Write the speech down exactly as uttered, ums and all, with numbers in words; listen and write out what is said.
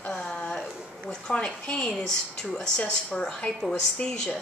Uh, with chronic pain is to assess for hypoesthesia.